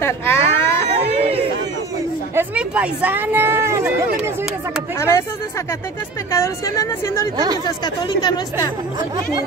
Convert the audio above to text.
¡Ay! Es mi paisana. Yo también soy de Zacatecas. A ver, esos de Zacatecas pecadores, ¿qué andan haciendo ahorita mientras Católica no está?